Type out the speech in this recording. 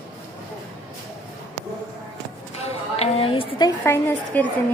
Jest tutaj fajne stwierdzenie.